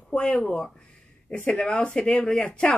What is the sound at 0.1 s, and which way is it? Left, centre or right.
A woman's voice, left.